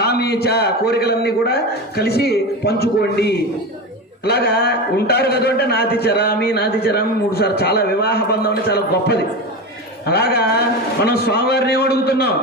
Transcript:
కామేచ కోరికలన్నీ కూడా కలిసి పంచుకోండి. అలాగా ఉంటారు కదా అంటే నాతి చరామి నాతి చరామి 3 సార్లు. చాలా వివాహ బంధం అంటే చాలా గొప్పది. అలాగా మనం స్వామివారిని ఏమడుగుతున్నాం?